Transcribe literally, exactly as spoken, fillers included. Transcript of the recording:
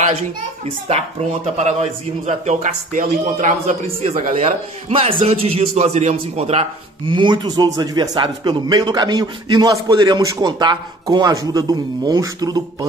Está pronta para nós irmos até o castelo e encontrarmos a princesa, galera. Mas antes disso, nós iremos encontrar muitos outros adversários pelo meio do caminho e nós poderemos contar com a ajuda do monstro do pântano.